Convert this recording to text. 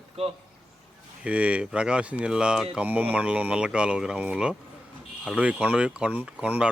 ఇది ప్రకాశం జిల్లా కంభం మండలం నల్లకాలువ గ్రామంలో అడవి కొండ.